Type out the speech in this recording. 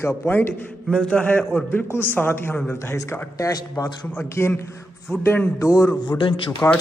का पॉइंट मिलता है और बिल्कुल साथ ही हमें मिलता है इसका attached bathroom, again wooden door, wooden चौकाट।